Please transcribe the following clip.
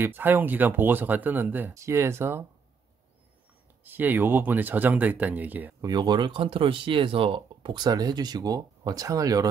사용기간 보고서가 뜨는데 C에서 C의 요 부분에 저장되어 있다는 얘기예요. 그럼 요거를 컨트롤 C에서 복사를 해주시고 창을 열어.